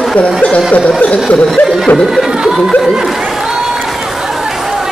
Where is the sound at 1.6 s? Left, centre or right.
Left.